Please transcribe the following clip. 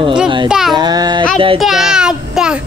Ada, ada, ada.